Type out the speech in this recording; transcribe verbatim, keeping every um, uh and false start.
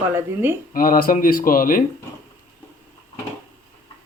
దీన్ని. ఆ, రసం తీసుకోవాలి.